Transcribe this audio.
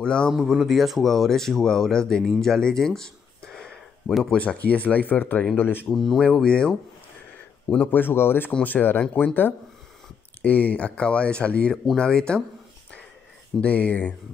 Hola, muy buenos días, jugadores y jugadoras de Ninja Legends. Bueno, pues aquí es Slifer trayéndoles un nuevo video. Bueno, pues jugadores, como se darán cuenta, acaba de salir una beta de